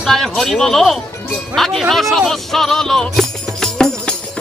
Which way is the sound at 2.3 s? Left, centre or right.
Centre.